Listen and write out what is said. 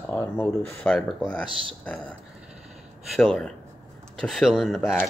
Automotive fiberglass filler to fill in the back.